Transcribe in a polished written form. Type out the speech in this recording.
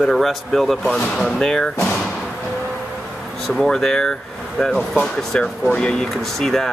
Bit of rust buildup on there. Some more there. That'll focus there for you. You can see that.